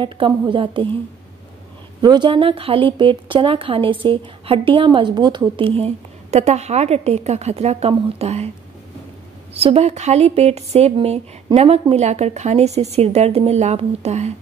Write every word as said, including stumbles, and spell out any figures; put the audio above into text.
कम हो जाते हैं। रोजाना खाली पेट चना खाने से हड्डियां मजबूत होती हैं तथा हार्ट अटैक का खतरा कम होता है। सुबह खाली पेट सेब में नमक मिलाकर खाने से सिर दर्द में लाभ होता है।